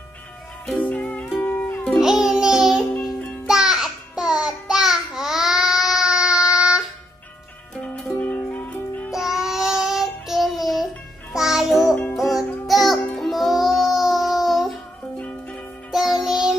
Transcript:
Ini tak tertahan. Ini sayu untukmu. Demi.